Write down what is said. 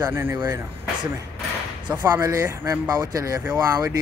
Anyway, you know. See me? So family, remember we tell you if you want we.